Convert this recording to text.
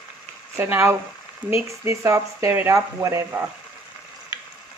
So now mix this up, stir it up, whatever.